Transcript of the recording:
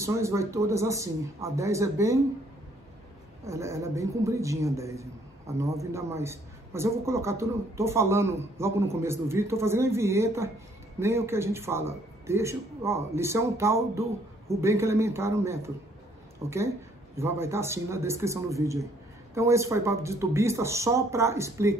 Lições vai todas assim. A 10 é bem, ela é bem compridinha, a 10. A 9 ainda mais. Mas eu vou colocar tudo, tô falando logo no começo do vídeo, tô fazendo a vinheta, nem o que a gente fala. Deixa, ó, lição tal do Rubenk Elementar, o método, ok? Já vai estar assim na descrição do vídeo aí. Então esse foi Papo de Tubista, só para explicar.